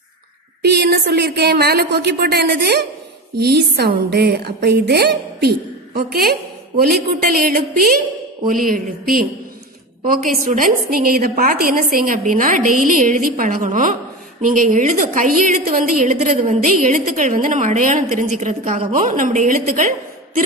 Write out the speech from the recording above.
B என்ன சொல்லியிருக்கேன்? மேல கொக்கி போட்டா என்னது? இ சவுண்டு. அப்ப இது பி. ஓகே, ஒலி கூட்டல் எழுப்பி, ஒலி எழுப்பி. ஓகே ஸ்டூடெண்ட்ஸ், நீங்க இதை பார்த்து என்ன செய்யுங்க அப்படின்னா டெய்லி எழுதி பழகணும். நீங்க கையெழுத்து வந்து எழுதுறது வந்து எழுத்துக்கள் வந்து நம்ம அடையாளம் தெரிஞ்சுக்கிறதுக்காகவும் நம்முடைய எழுத்துக்கள்.